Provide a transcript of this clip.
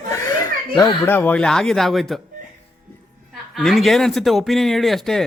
Love ಬಿಡ, ಹೋಗ್ಲಿ, ಆಗಿದ್ದು ಆಗೋಯ್ತು. ನಿನ್ಗೇನ್ ಅನ್ಸುತ್ತೆ ಒಪಿನಿಯನ್ ಹೇಳಿ ಅಷ್ಟೇ.